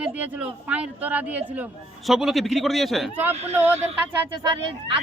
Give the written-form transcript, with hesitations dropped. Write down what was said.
দিয়েছিল, পায়ের তোরা দিয়েছিল। সবগুলোকে বিক্রি করে দিয়েছে? সবগুলো ওদের কাছে আছে স্যার। এই।